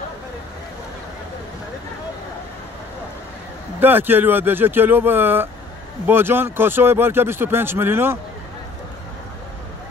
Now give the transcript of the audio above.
10 kilo dibêje kilo bacan kasayê belke 25 milyona.